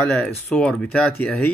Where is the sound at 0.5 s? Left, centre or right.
Centre.